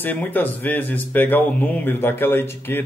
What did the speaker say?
Muitas vezes pegar o número daquela etiqueta.